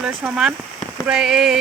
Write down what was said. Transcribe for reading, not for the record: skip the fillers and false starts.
সমান পুরো। এই।